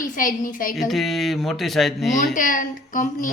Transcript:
સાઈઝની cycle. એથી મોટી સાઈઝની. મોન્ટેન company.